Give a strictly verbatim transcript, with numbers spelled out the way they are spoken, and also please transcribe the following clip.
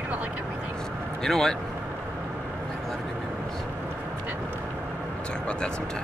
About like everything. You know what? I have a lot of good memories. Good. We'll talk about that sometime.